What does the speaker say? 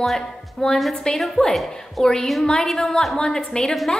Want one that's made of wood, or you might even want one that's made of metal.